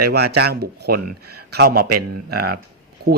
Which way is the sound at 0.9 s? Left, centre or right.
Right.